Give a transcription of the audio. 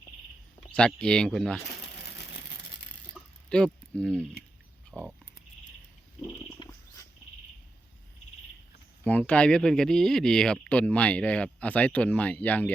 ซักเองเพิ่นว่า จึ๊บ เขา หม่องก่ายเบ็ดเพิ่นก็ดีดีครับ ต้นไม้เลยครับ อาศัยต้นไม้อย่างเดียว